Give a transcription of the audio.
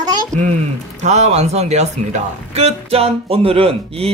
다 완성되었습니다. 끝! 짠! 오늘은 이